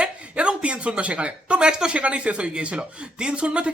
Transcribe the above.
এবং 3-0 সেখানে। তো ম্যাচ তো সেখানেই শেষ হয়ে গিয়েছিল। 3-0 থেকে।